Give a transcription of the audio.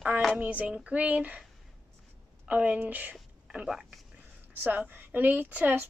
I am using green, orange and black. So you'll need to